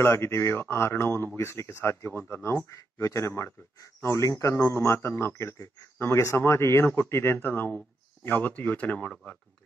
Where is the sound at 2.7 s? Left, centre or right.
Left.